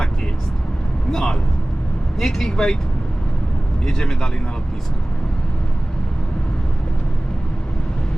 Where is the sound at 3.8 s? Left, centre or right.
Centre.